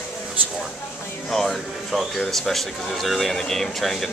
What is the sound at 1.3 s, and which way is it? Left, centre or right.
Speech, centre.